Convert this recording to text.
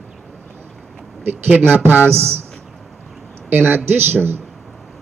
The kidnappers, in addition